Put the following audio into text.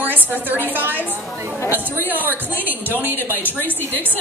Morris for $35. A 3-hour cleaning donated by Tracy Dixon.